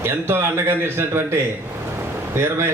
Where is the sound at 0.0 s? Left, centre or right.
Right.